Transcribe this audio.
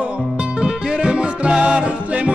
Quiere mostrarse.